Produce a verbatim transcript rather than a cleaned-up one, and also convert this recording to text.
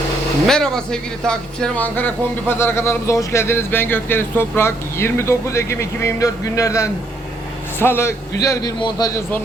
Merhaba sevgili takipçilerim, Ankara Kombi Pazarı kanalımıza hoş geldiniz. Ben Gökdeniz Toprak. yirmi dokuz Ekim iki bin yirmi dört günlerden Salı, güzel bir montajın sonuna